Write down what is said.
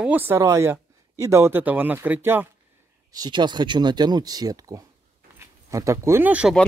Того сарая и до вот этого накрытия сейчас хочу натянуть сетку. Вот такую, ну, чтобы